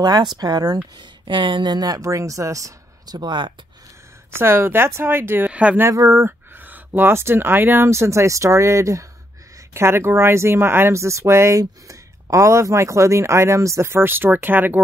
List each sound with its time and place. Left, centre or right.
0.0 s speech: right
0.4 s speech: right
1.6 s speech: right
2.0 s speech: right
4.4 s speech: right
5.5 s a sound: centre
5.8 s speech: right
9.8 s speech: right